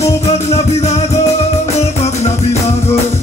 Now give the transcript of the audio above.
Mon kok na pi zargo, mon kok na pi zargo.